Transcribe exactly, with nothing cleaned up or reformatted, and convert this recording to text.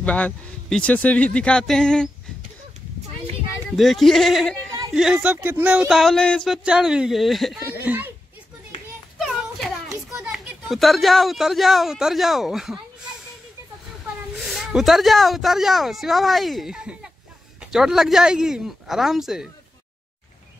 बार पीछे से भी दिखाते हैं। देखिए ये सब कितने उतावले हैं, इस पर चढ़ भी गए। उतर जाओ उतर जाओ उतर जाओ उतर जाओ उतर जाओ शिवा भाई, चोट लग जाएगी, आराम से।